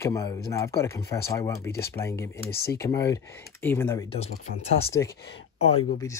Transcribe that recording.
Mode. Now, I've got to confess, I won't be displaying him in his Seeker mode, even though it does look fantastic. I will be